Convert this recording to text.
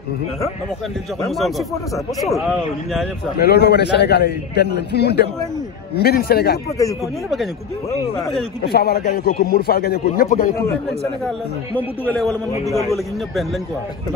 Dama ko andil jox ko mu sol ko. Supporter sax ba sol. Waaw, ñun ñaar ñëpp sax. Mais loolu mooy wane Sénégalais yi benn lañ fu ñu mun dem mbirin Sénégal. Ñëpp a gagné coupe. Non, ñëpp a gagné coupe bi. Ñëpp a gagné coupe bi. Famara gagné ko, Modou Fall gagné ko, ñëpp a gagné coupe bi. Benn lañ, Sénégal la. Moom bu dugalee wala man mu dugal wala ñun ñëpp benn lañ quoi.